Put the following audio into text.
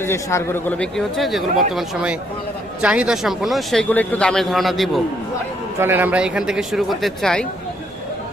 যে সার গরুগুলো বিক্রি হচ্ছে, যেগুলো বর্তমান সময়ে চাহিদা সম্পন্ন, সেইগুলো একটু দামের ধারণা দিব। চলেন আমরা এখান থেকে শুরু করতে চাই।